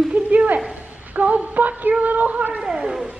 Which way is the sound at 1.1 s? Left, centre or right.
Right.